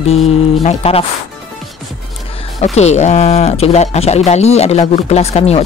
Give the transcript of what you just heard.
Dinaik taraf. Okey, Cikgu Asyari Dali adalah guru kelas kami.